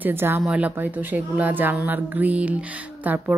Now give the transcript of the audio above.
যা ময়লা পাইতো সেগুলা, জানলার গ্রিল, তারপর।